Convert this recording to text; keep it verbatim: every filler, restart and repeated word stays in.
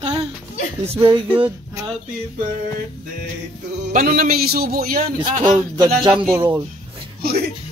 It's very good. Happy birthday to Paano na may isubo yan? Ah, It's called the kalalaki. Jumbo roll.